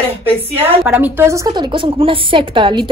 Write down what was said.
Especial. Para mí todos esos católicos son como una secta, literal.